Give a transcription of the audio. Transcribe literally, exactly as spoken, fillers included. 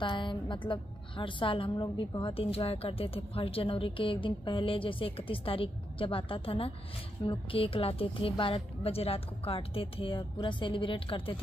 है। मतलब हर साल हम लोग भी बहुत इंजॉय करते थे। फर्स्ट जनवरी के एक दिन पहले, जैसे इकतीस तारीख जब आता था ना, हम लोग केक लाते थे, बारह बजे रात को काटते थे और पूरा सेलिब्रेट करते थे।